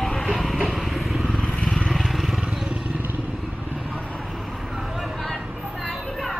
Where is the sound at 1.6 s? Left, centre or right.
Centre.